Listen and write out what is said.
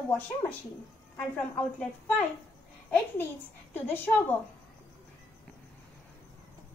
Washing machine, and from outlet 5 it leads to the shower.